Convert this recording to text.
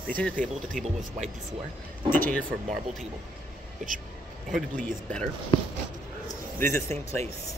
They changed the table. The table was white before. They changed it for a marble table, which arguably is better. But it's the same place.